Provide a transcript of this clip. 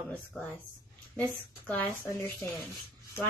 Miss Glass. Miss Glass understands.